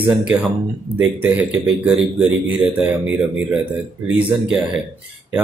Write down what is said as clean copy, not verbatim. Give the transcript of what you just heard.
Reason के हम देखते हैं कि भाई गरीब गरीब ही रहता है, अमीर अमीर रहता है। रीज़न क्या है?